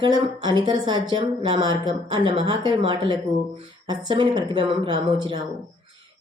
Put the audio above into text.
అనితర సాధ్యం నా మార్గం అన్న మహాకవి మాటలకు అచ్చమైన ప్రతిబింబం రామోజీరావు.